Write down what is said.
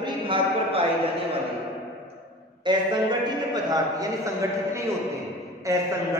ऊपरी भाग पर पाए जाने वाले असंगठित पदार्थ, यानी संगठित नहीं होते, असंगठित।